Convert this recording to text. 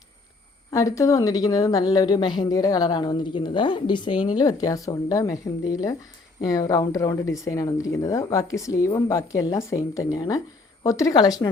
അടുത്തത് വന്നിരിക്കുന്നത് നല്ലൊരു മെഹന്തിയുടെ കളറാണ് വന്നിരിക്കുന്നത്. ഡിസൈനിൽ വ്യത്യാസമുണ്ട്. മെഹന്തിയിൽ റൗണ്ട് റൗണ്ട് ഡിസൈനാണ് വന്നിരിക്കുന്നത്. ബാക്കി സ്ലീവും ബാക്കിയെല്ലാം സെയിം തന്നെയാണ്. ഒത്തിരി കളക്ഷൻ.